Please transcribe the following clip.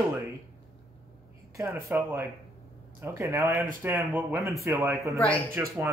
He kind of felt like, okay, now I understand what women feel like when the men just want.